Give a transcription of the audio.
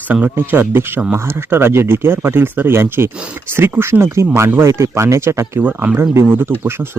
संघटनेचे अध्यक्ष महाराष्ट्र राज्य DTR Patil sir यांचे श्रीकृष्णनगरी मांडवा येथे पाण्याच्या टाकीवर आमरण बेमुदत उपोषण सुरू.